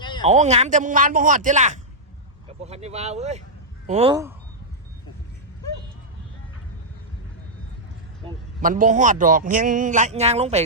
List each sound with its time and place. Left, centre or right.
0.3 s a man's voice: centre
8.6 s a man's voice: right